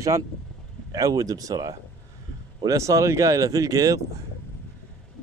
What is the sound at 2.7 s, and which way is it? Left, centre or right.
Speech, right.